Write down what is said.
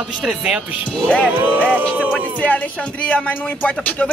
Dos 300. É, você pode ser Alexandria, mas não importa porque eu